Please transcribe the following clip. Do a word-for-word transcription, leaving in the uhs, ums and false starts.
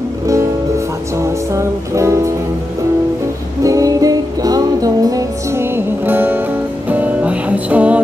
無法再三傾聽你的感動昵稱，為何錯？